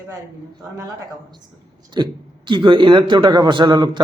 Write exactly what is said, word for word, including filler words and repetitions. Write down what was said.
পারবি না, তোর মেলা টাকা খরচ করি। কি করে এনার তেও টাকা পয়সা লোক।